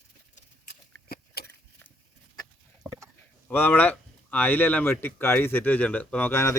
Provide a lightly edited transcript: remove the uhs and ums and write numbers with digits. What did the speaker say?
അപ്പോൾ നമ്മുടെ അയിലെല്ലാം വെട്ടി കഴുകി സെറ്റ് വെച്ചിട്ടുണ്ട്. അപ്പോൾ നമുക്ക് അതിനകത്ത്.